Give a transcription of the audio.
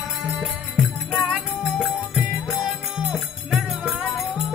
రాను మీతోను నడువాను.